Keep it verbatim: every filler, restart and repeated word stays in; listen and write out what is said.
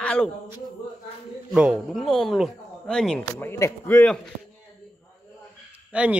Luôn. Đồ đúng ngon luôn. Đấy, nhìn con máy đẹp ghê không? Đấy, nhìn.